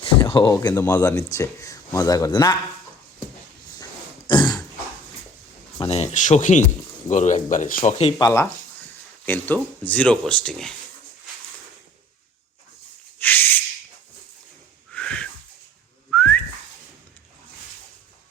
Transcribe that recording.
ও কিন্তু মজা নিচ্ছে, মজা করছে না, মানে শৌখিন গরু একবারে শখেই পালা, কিন্তু জিরো কোস্টিংয়ে।